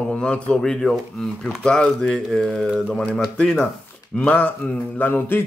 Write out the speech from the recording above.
Con un altro video più tardi, domani mattina, ma la notizia.